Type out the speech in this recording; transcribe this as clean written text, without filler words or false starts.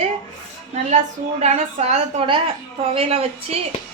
நல்லா சூடான சாதத்தோட துவையில வச்சு.